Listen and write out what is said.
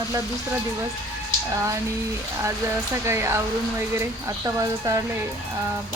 मधला दुसरा दिवस आणि आज सकाळी आवरून वगैरे आत्ता वाजत आले.